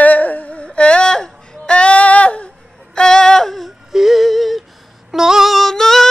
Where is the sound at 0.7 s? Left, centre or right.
Left.